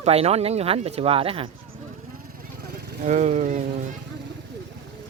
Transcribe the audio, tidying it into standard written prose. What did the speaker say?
ไปนอนยังอยู่หันไปสิว่าได้หัน